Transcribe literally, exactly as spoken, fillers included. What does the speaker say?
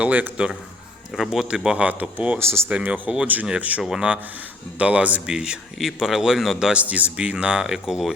Колектор. Роботи багато по системі охолодження, якщо вона дала збій. І паралельно дасть і збій на екологію.